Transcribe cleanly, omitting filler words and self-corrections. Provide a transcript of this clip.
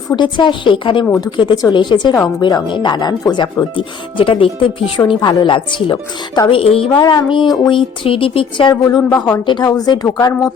ফুটেছে আর সেখানে মধু খেতে চলে এসেছে রং বেরঙের নানান প্রজাপতি, যেটা দেখতে ভীষণই ভালো লাগছিল। তবে এইবার আমি ওই 3D picture বলুন বা হন্টেড হাউসে ঢোকার মতো।